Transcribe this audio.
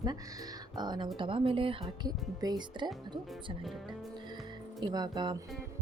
ನಾವು ತವಾ ಮೇಲೆ ಹಾಕಿ ಬೇಯಿಸಿದ್ರೆ ಅದು ಚೆನ್ನಾಗಿರುತ್ತೆ. ಇವಾಗ.